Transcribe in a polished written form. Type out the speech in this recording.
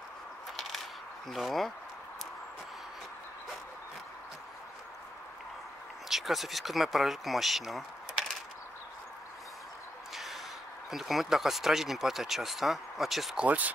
Două. Și ca să fiți cât mai paralel cu mașina, pentru că în momentul dacă ați trage din partea aceasta, acest colț.